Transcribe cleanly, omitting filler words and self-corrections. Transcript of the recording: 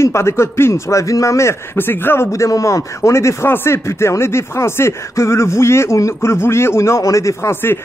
Par des codes PIN sur la vie de ma mère. Mais c'est grave au bout d'un moment. On est des Français, putain, on est des Français. Que vous le vouliez ou non, on est des Français.